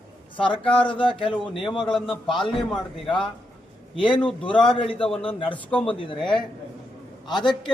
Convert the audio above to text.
ಸರ್ಕಾರದ ಕೆಲವು ನಿಯಮಗಳನ್ನು ಪಾಲನೆ ಮಾಡ್ತೀರಾ ಏನು ದುರಾಡಳಿತವನ್ನು ನಡೆಸ್ಕೊಂಬಂದಿದ್ರೆ ಅದಕ್ಕೆ.